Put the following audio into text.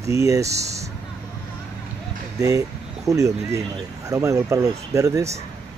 10 de julio de 2019. Aroma de gol para los verdes.